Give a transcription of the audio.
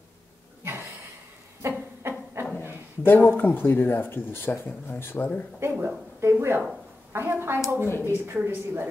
Yeah. They will complete it after the second nice letter. They will, they will. I have high hopes with these courtesy letters.